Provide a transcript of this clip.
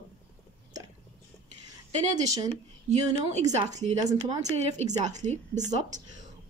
طيب. In addition, you know exactly، لازم كمان تعرف exactly بالضبط.